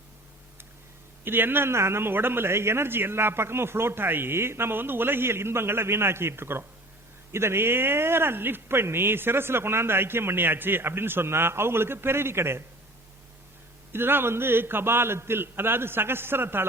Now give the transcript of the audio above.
இது என்னன்னா, நம்ம உடம்புல எனர்ஜி எல்லா பக்கமும் ஃப்ளோட் ஆகி நம்ம வந்து உலகியல் இன்பங்களை வீணாக்கிட்டு இருக்கிறோம். இதை நேரா லிஃப்ட் பண்ணி சிரசுல கொண்டாந்து ஐக்கியம் பண்ணியாச்சு அப்படின்னு சொன்னா அவங்களுக்கு பிறவி கிடையாது. இதுதான் வந்து கபாலத்தில், அதாவது சகஸ்ர தளம்.